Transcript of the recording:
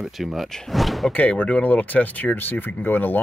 Too much. Okay, we're doing a little test here to see if we can go into